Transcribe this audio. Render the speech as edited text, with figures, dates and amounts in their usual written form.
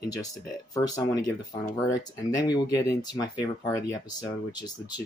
in just a bit. First, I want to give the final verdict, and then we will get into my favorite part of the episode, which is the